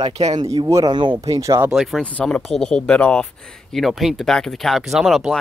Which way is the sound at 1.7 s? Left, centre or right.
Centre.